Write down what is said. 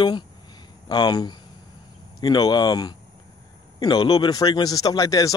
You know, a little bit of fragrance and stuff like that. It's